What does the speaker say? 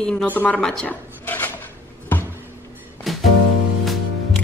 Y no tomar matcha.